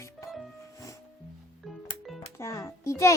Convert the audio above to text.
자, 이제.